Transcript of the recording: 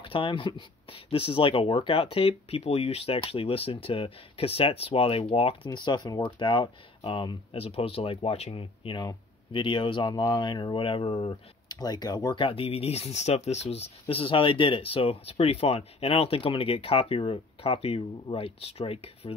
Time. This is like a workout tape. People used to actually listen to cassettes while they walked and stuff and worked out, as opposed to like watching, you know, videos online or whatever, or like workout DVDs and stuff. This is how they did it. So it's pretty fun. And I don't think I'm going to get copyright strike for